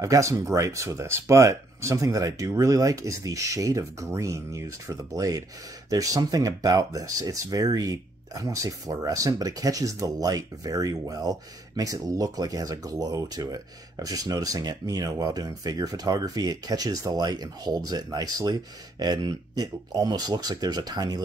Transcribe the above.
I've got some gripes with this, but something that I do really like is the shade of green used for the blade. There's something about this. It's very, I don't want to say fluorescent, but it catches the light very well. It makes it look like it has a glow to it. I was just noticing it, you know, while doing figure photography, it catches the light and holds it nicely, and it almost looks like there's a tiny